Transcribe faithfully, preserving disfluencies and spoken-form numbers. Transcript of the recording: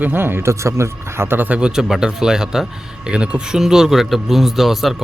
হ্যাঁ, এটা হচ্ছে আপনার হাতাটা থাকবে হচ্ছে বাটারফ্লাই হাতা। এখানে খুব সুন্দর করে একটা ব্রোঞ্জ দেওয়া আছে আর।